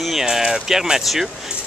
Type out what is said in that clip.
Pierre Mathieu.